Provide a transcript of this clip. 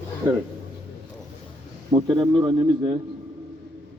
Evet. Muhterem Nur annemiz de.